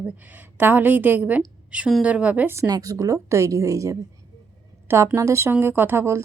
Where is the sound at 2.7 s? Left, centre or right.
Right.